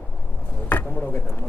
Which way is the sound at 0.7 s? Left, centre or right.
Left.